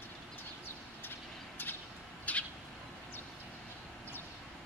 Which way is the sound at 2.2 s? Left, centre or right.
Left.